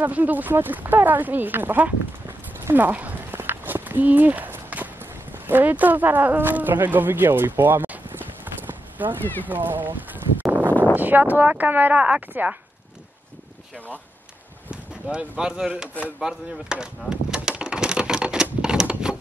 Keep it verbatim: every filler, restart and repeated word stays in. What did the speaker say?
Na początku był Smoczy Skwer, ale zmieniliśmy trochę. No. I y, to zaraz. Trochę go wygięło i połamał. Światła, kamera, akcja. Siema. To jest bardzo, to jest bardzo niebezpieczne.